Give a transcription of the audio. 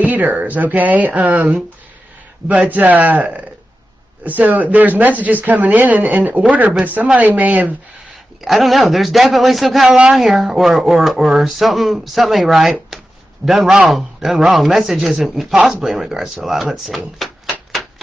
Leaders, okay? So there's messages coming in order, but somebody may have, I don't know, there's definitely some kind of lie here, or something ain't right. Done wrong, done wrong. Message isn't possibly in regards to a lie. Let's see.